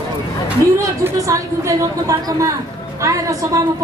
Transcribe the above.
निरोध जुद्ध शालिग हुँदै रत्न पार्कमा आएर सभामा।